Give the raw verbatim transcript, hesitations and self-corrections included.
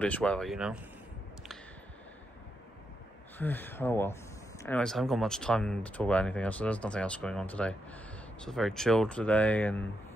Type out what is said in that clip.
Weather, you know. Oh well. Anyways, I haven't got much time to talk about anything else, so there's nothing else going on today. So it's very chilled today, and